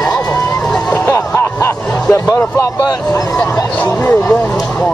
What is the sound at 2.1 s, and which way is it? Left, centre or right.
Speech, left.